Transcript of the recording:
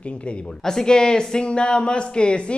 Qué increíble. Así que sin nada más que decir,